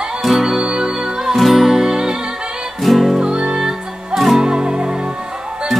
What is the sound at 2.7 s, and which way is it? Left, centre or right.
Music, centre.